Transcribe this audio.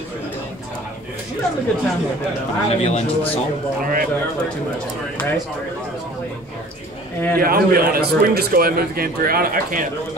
I'm having a good time with it, though. Nebula into the soul. All right. Don't play too much, right? And yeah, I'll be honest. We can just go ahead and move the game through. I can't.